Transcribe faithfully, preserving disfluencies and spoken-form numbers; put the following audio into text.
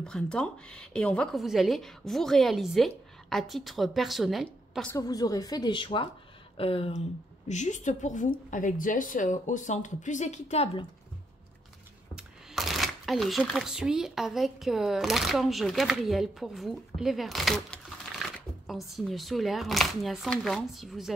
Printemps, et on voit que vous allez vous réaliser à titre personnel parce que vous aurez fait des choix euh, juste pour vous, avec Zeus euh, au centre, plus équitable. Allez, je poursuis avec euh, l'archange Gabriel pour vous, les Verseaux, en signe solaire, en signe ascendant, si vous